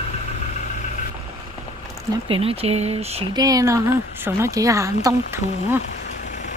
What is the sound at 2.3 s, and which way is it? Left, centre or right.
Speech, right.